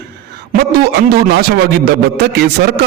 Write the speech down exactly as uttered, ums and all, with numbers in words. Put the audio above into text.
ಮತ್ತು ಅಂದು ನಾಶವಾಗಿದ್ದ ಭತ್ತಕ್ಕೆ ಸರ್ಕಾರ.